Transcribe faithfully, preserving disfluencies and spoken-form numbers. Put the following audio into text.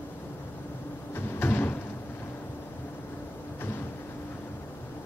(no speech)